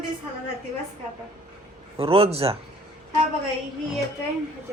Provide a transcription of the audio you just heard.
दिवसाला जाते बस का आता. रोज जा. हा बघा, ही एक आहे.